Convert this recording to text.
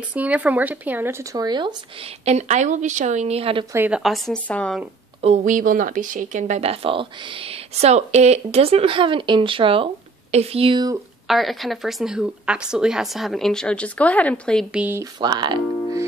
It's Nina from Worship Piano Tutorials, and I will be showing you how to play the awesome song We Will Not Be Shaken by Bethel. So it doesn't have an intro. If you are a kind of person who absolutely has to have an intro, just go ahead and play B flat.